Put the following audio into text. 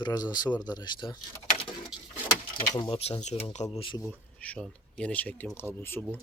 Arızası vardı araçta. Bakın MAP sensörün kablosu bu. Şu an yeni çektiğim kablosu bu.